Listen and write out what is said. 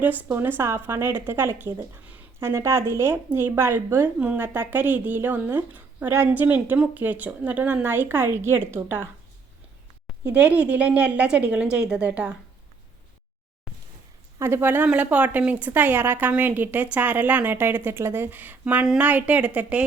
ഒരു സ്പൂണ് സാഫാണ് എടുത്ത് കലക്കിയത്. എന്നിട്ട് അതിൽ ഈ ബൾബ് മുങ്ങത്തക്ക രീതിയിൽ ഒരു 5 മിനിറ്റ് മുക്കി വെച്ചു. എന്നിട്ട് നന്നായി കഴുകിയെടുത്തു കേട്ടോ. ഇതേ രീതിയിൽ തന്നെ എല്ലാ ചെടികളും ചെയ്തത് കേട്ടോ. അതുപോലെ നമ്മൾ പോട്ട് മിക്സ് തയ്യാറാക്കാൻ വേണ്ടിയിട്ട് ചരലാണ് കേട്ടോ എടുത്തിട്ടുള്ളത്. മണ്ണായിട്ട് എടുത്തിട്ട്.